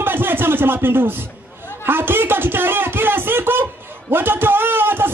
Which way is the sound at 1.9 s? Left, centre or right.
Right.